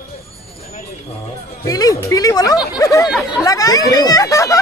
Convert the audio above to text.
पीली पीली बोलो। लगाई।